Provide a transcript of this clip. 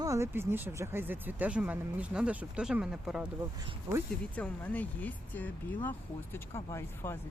Ну, але пізніше вже хай зацвіте ж у мене. Мені ж треба, щоб теж мене порадував. Ось дивіться, у мене є біла хосточка White Fuzzy.